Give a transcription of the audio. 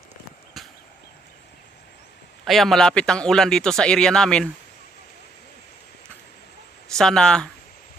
Ayan, malapit ang ulan dito sa area namin. Sana.